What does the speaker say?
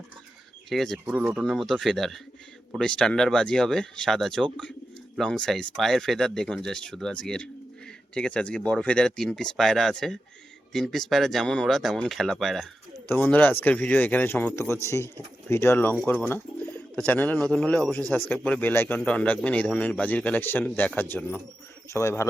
ঠিক আছে, পুরো লোটনের মতো ফেদার, পুরো স্ট্যান্ডার্ড বাজি হবে, সাদা চোখ, লং সাইজ। পায়ের ফেদার দেখুন জাস্ট শুধু আজকের, ঠিক আছে। আজকে বড় ফেদারের 3 পিস পায়রা আছে, 3 পিস পায়রা যেমন ওরা তেমন খেলা পায়রা। তো বন্ধুরা আজকের ভিডিও এখানে সমাপ্ত করছি, ভিডিও আর লং করবো না। তো চ্যানেলে নতুন হলে অবশ্যই সাবস্ক্রাইব করে বেল আইকনটা অন রাখবেন এই ধরনের বাজির কালেকশন দেখার জন্য। সবাই ভালো।